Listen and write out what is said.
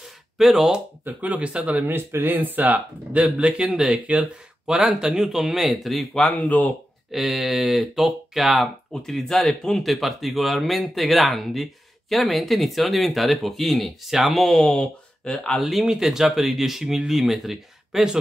Però, per quello che è stata la mia esperienza del Black & Decker, 40 Nm quando tocca utilizzare punte particolarmente grandi, chiaramente iniziano a diventare pochini. Siamo al limite già per i 10 mm. Penso.